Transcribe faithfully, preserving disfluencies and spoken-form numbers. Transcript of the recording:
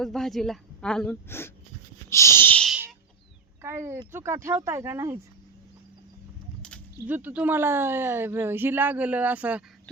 भाजीला आणून. काय चुका ठेवताय का नाहीच? जुत तुम्हाला अं, ही लागलं असं.